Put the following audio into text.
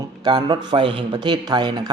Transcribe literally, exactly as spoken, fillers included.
การรถไฟแห่งประเทศไทยนะครับ